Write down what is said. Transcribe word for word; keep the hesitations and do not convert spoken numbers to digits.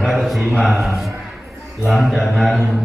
ราชสีมา หลังจากนั้น